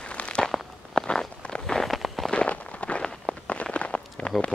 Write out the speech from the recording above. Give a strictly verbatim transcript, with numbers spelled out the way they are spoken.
I hope.